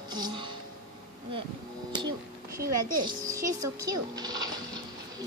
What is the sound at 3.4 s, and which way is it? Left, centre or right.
Speech, right.